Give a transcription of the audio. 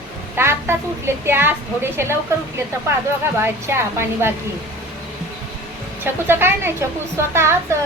तर आत्ताच उठले ते, आज थोडेसे लवकर उठले. तर पहा, दोघा भाई चहा पाणी बाकी. छकूचं काय नाही, छकू स्वतःच.